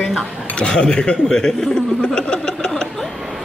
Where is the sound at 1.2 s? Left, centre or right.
Centre.